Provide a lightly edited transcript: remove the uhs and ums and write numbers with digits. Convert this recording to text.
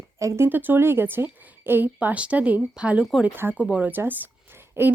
একদিন তো চলেই গেছে, এই 5টা দিন ভালো করে থাকো বড় জাস। এই।